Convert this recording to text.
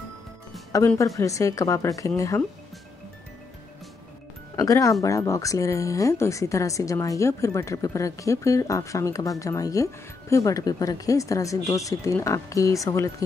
अब इन पर फिर से कबाब रखेंगे हम। अगर आप बड़ा बॉक्स ले रहे हैं तो इसी तरह से जमाइए, फिर बटर पेपर रखिए, फिर आप शामी कबाब जमाइए, फिर बटर पेपर रखिए। इस तरह से 2 से 3 आपकी सहूलत के।